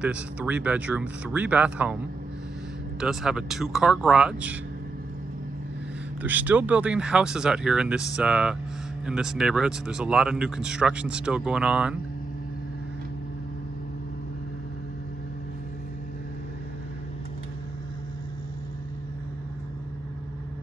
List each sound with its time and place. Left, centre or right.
0.0 s speech: centre
3.0 s speech: centre
6.2 s speech: centre